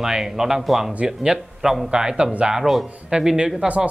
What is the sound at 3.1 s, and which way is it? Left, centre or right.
Speech, right.